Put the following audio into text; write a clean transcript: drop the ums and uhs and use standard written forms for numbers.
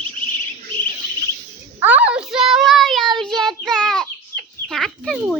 O, przełoją się te! Tak.